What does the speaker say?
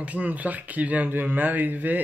C'est une histoire qui vient de m'arriver.